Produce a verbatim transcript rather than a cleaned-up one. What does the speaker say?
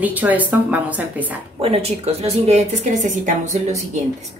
Dicho esto, vamos a empezar. Bueno chicos, los ingredientes que necesitamos son los siguientes.